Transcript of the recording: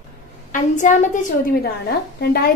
അഞ്ചാമത്തെ ചോദ്യം ഇതാണ്.